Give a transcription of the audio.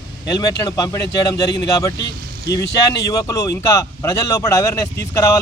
హెల్మెట్లను పంపిణీ చేయడం జరిగింది. కాబట్టి ఈ విషయాన్ని యువకులు ఇంకా ప్రజల లోపల అవేర్నెస్ తీసుకురావాలి.